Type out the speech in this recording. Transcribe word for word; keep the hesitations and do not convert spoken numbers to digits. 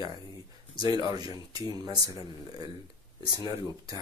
يعني زي الأرجنتين مثلا، السيناريو بتاع.